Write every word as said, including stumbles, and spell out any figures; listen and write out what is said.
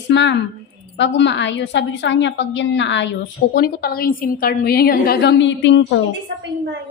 Ma'am, bago maayos. Sabi ko sa kanya, pag yan naayos, kukunin ko talaga yung SIM card mo, yan yung gagamitin ko. Hindi sa Paymaya.